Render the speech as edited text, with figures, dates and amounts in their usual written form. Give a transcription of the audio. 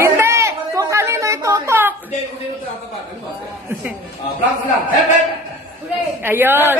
Hindi! Kung kanino itutok. Hindi, kung sino tatapatan mo. Ah, blank lang. Hep, hep! Ayun.